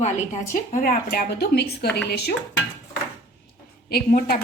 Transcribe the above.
લીધા છે. હવે આપણે આ બધું મિક્સ કરી લેશું. એક મોટા